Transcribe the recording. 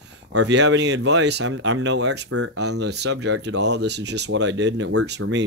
Or if you have any advice, I'm no expert on the subject at all. This is just what I did and it works for me.